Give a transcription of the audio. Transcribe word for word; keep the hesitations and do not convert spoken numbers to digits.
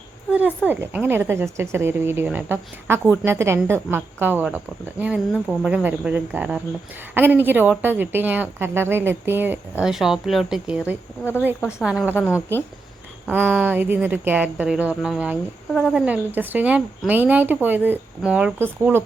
അത് രസമല്ലേ? അങ്ങനെ എടുത്ത ജസ്റ്റ് ചെറിയൊരു വീഡിയോ ആണ് കേട്ടോ. ആ കൂട്ടിനകത്ത് രണ്ട് മക്കാവ് കിടപ്പുണ്ട്. ഞാൻ എന്നും പോകുമ്പോഴും വരുമ്പോഴും കാണാറുണ്ട്. അങ്ങനെ എനിക്കൊരു ഓട്ടോ കിട്ടി. ഞാൻ കല്ലറയിലെത്തി ഷോപ്പിലോട്ട് കയറി വെറുതെ കുറച്ച് സാധനങ്ങളൊക്കെ നോക്കി. ഇതിൽ നിന്നൊരു കാഡ്ബറിയുടെ ഒരെണ്ണം വാങ്ങി. അതൊക്കെ തന്നെ ഉള്ളൂ. ജസ്റ്റ് ഞാൻ മെയിനായിട്ട് പോയത് മോൾക്ക് സ്കൂൾ.